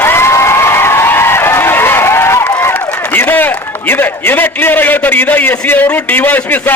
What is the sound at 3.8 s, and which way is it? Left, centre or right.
A man's voice, left.